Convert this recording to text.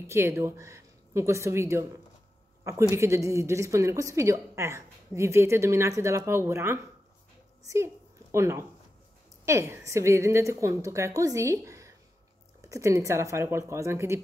Chiedo in questo video, a cui vi chiedo di rispondere in questo video è: vivete dominati dalla paura? Sì o no? E se vi rendete conto che è così, potete iniziare a fare qualcosa anche di